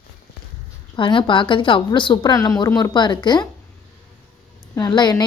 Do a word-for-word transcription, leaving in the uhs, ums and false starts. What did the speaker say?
பாருங்கள், பார்க்கறதுக்கு அவ்வளோ சூப்பராக நல்லா மொறுமொறுப்பாக இருக்குது. நல்லா எண்ணெய்.